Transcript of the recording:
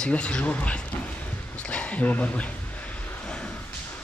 Всегда тяжело бывает после его борьбы.